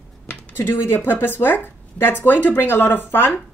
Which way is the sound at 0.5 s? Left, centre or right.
Left.